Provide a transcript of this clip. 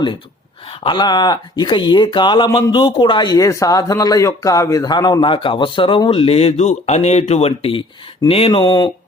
లేదు. అలా ఇక ఏ కాలమందు కూడా ఏ సాధనల యొక్క విధానం నాకు అవసరం లేదు అనేటువంటి నేను.